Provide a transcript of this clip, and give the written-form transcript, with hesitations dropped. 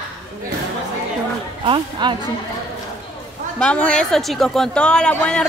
Ah, sí. Vamos eso, chicos, con toda la buena.